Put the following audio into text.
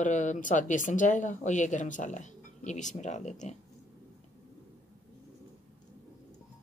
और साथ बेसन जाएगा और ये गरम मसाला है, ये भी इसमें डाल देते हैं।